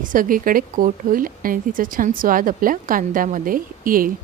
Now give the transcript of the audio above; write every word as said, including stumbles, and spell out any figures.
सगळीकडे कोट होईल आणि तिचा छान स्वाद आपल्या कांद्यामध्ये येईल.